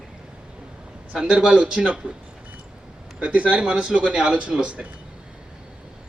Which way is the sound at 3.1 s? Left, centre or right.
Right.